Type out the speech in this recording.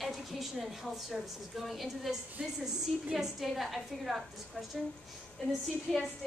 Education and health services going into this. This is CPS data. I figured out this question. In the CPS